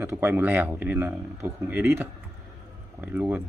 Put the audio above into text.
Tôi quay một lèo cho nên là tôi không edit đâu, quay luôn.